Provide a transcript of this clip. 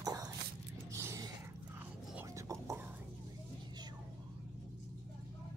Girl. Yeah. Oh, it's a good girl. Yes, you are.